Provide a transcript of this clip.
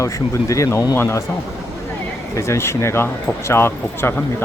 오신 분들이 너무 많아서 대전 시내가 복작복작합니다.